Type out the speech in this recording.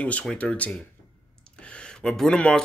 Was 2013. When Bruno Mars